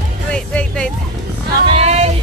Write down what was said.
Wait, wait, wait. Okay.